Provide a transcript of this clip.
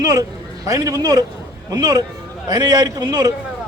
300 15 300 300 15,300.